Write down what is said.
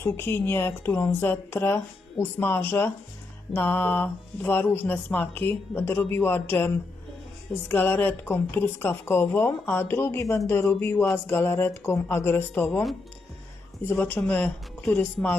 Cukinię, którą zetrę, usmażę na dwa różne smaki. Będę robiła dżem z galaretką truskawkową, a drugi będę robiła z galaretką agrestową. I zobaczymy, który smak.